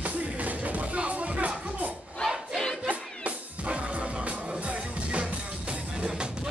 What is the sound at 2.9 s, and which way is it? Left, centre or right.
Music, right.